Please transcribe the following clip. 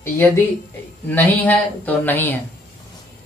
यदि नहीं है तो नहीं है।